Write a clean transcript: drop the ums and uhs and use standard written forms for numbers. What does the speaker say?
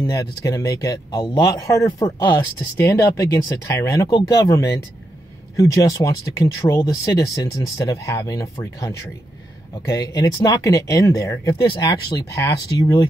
That it's going to make it a lot harder for us to stand up against a tyrannical government who just wants to control the citizens instead of having a free country. Okay, and it's not going to end there. If this actually passed, do you really